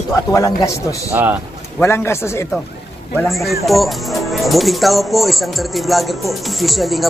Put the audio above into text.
Ito at walang gastos. Walang gastos ito. Walang gastos po, mabuting tao po, isang charity vlogger po, official Lingap.